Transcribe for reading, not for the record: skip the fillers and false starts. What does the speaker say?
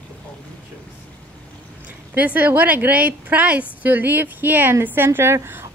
The Palm Beaches. This is what a great price to live here in the center.